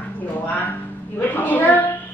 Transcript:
有啊，以为你呢？